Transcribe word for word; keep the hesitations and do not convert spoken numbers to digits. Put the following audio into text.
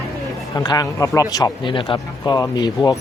ข้างๆ รอบๆ shop นี่นะครับ ก็มีพวก